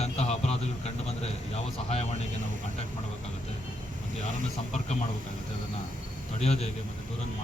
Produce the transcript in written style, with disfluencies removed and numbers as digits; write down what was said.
ಅಂತಹ ಅಪರಾಧಗಳು ಕಂಡು ಬಂದರೆ ಯಾವ ಸಹಾಯವಾಣಿಗೆ ನಾವು ಕಾಂಟ್ಯಾಕ್ಟ್ ಮಾಡಬೇಕಾಗತ್ತೆ ಮತ್ತು ಯಾರನ್ನು ಸಂಪರ್ಕ ಮಾಡಬೇಕಾಗತ್ತೆ, ಅದನ್ನು ತಡೆಯೋದು ಹೇಗೆ ಮತ್ತು ದೂರನ್ನು.